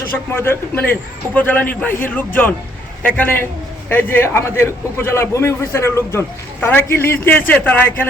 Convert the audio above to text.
প্রশাসক মহোদয়, মানে উপজেলা নির্বাহীর লোকজন, এখানে এই যে আমাদের উপজেলা ভূমি অফিসারের লোকজন, তারা কি লিজ দিয়েছে? তারা এখানে।